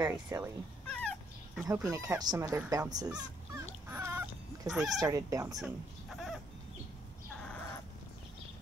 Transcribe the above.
Very silly. I'm hoping to catch some of their bounces because they've started bouncing.